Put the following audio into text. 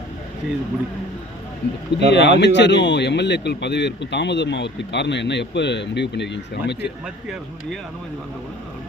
செய்து முடிக்கும். இந்த புதிய அமைச்சரும் எம்எல்ஏக்கள் பதவியேற்பும் தாமதமாகிறதுக்கு காரணம் என்ன? எப்போ முடிவு பண்ணியிருக்கீங்க சார் அமைச்சர்? மத்திய அரசுடைய அனுமதி வந்தவுடன்.